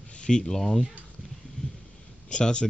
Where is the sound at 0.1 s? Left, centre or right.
Left.